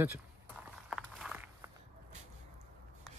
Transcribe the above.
Attention.